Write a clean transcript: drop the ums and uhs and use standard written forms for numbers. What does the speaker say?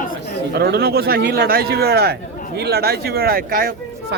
रडू नकोसा, ही लढायची वेळ आहे, ही लढायची वेळ आहे. काय?